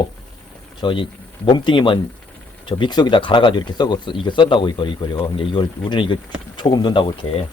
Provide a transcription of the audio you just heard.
저 이 몸뚱이만 저 믹서기다 갈아가지고 이렇게 썰고 이거 썬다고 이걸요. 이제 이걸 우리는 이거 조금 넣는다고 이렇게.